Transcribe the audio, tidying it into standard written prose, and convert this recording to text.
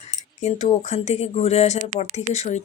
কিন্তু ওখান থেকে ঘুরে আসার পর থেকে শরীর।